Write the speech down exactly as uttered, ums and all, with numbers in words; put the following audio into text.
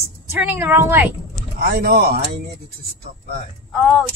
Turning the wrong way. I know. I need to stop by. Oh.